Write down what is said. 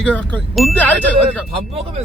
이거 약간 뭔데 알지? 그러니까 밥 먹으면.